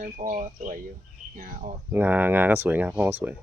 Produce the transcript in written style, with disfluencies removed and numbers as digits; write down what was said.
พอสวยอยู่งาออก งาก็สวยงาพ่อก็สวย